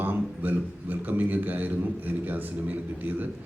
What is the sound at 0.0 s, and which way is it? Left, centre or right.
A man's voice, right.